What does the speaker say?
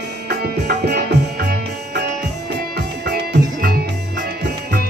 (no speech)